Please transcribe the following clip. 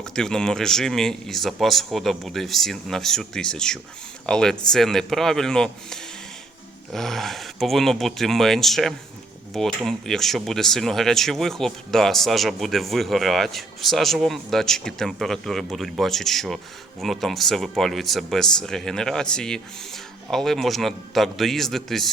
Активному режимі і запас хода буде на всю тисячу. Але це неправильно. Повинно бути менше, бо якщо буде сильно гарячий вихлоп, да, сажа буде вигорати в сажевому, датчики температури будуть бачити, що воно там все випалюється без регенерації, але можна так доїздитись.